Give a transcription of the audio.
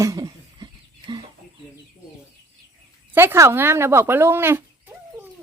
ใส่ข้าวงามนะบอกป้าลุงเนี่ย